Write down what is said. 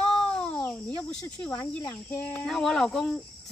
哦，你又不是去玩一两天。那我老公。